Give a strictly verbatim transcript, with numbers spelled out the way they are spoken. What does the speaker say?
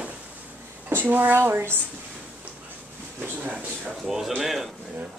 Two more hours. Closing in. Yeah.